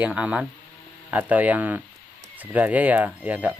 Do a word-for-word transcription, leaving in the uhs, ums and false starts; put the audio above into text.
Yang aman atau yang sebenarnya ya ya nggak.